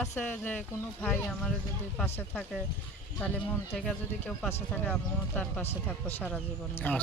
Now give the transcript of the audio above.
আছে যে কোনো ভাই আমার যদি পাশে থাকে, তাহলে মন থেকে যদি কেউ পাশে থাকে, আমিও তার পাশে থাকবো সারা জীবন।